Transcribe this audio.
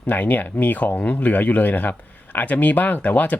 ไหนเนี่ยมีของเหลืออยู่เลยนะครับ อาจจะมีบ้างแต่ว่าจะ